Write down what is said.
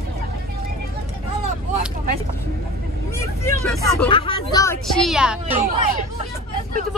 Cala a boca, mas me filma, arrasou, tia! Muito